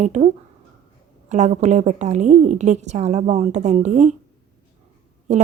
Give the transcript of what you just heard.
Night అలాగ పులియబెట్టాలి. ఇడ్లీకి చాలా బాగుంటుందండి. ఇలా.